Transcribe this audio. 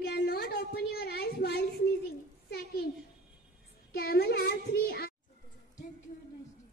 Cannot open your eyes while sneezing. Second, camel have three eyes. Thank you. Nice day.